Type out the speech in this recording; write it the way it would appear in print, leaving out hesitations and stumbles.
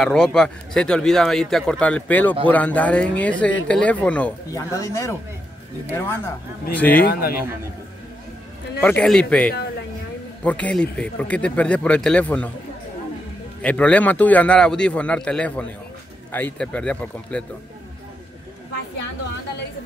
Ropa, se te olvida irte a cortar el pelo por andar en ese teléfono. Y anda dinero. Dinero anda. Sí. ¿Por qué, Lipe? ¿Por qué, Lipe? ¿Por qué te perdés por el teléfono? El problema tuyo es andar audífono, andar teléfono, hijo. Ahí te perdés por completo. Paseando, anda, le dice.